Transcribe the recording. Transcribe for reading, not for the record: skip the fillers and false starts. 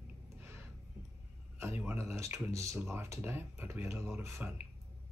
Only one of those twins is alive today, but we had a lot of fun.